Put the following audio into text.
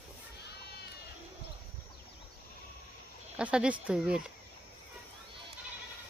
कसा दिसतोय वेल?